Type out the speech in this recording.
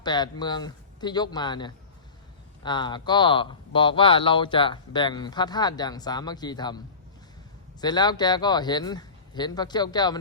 8 เมืองที่ยกมาเนี่ย ก็บอกว่าเราจะแบ่งพระธาตุอย่างสามัคคีธรรม เสร็จแล้วแกก็เห็นพระเขี้ยวแก้วมัน